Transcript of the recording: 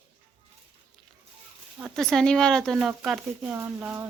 આ તો શનિવાર હતો ને કાર્તિક લાવો.